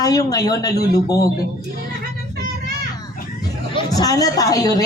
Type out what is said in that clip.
Tayo ngayon nalulubog. Sana tayo rin.